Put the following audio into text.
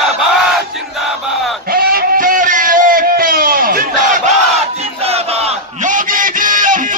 जिंदाबाद। कर्मचारी एकता जिंदाबाद जिंदाबाद। योगी जी।